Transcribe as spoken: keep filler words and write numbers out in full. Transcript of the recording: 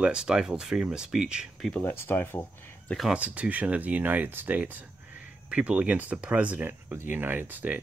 That stifled freedom of speech, people that stifle the Constitution of the United States, people against the President of the United States.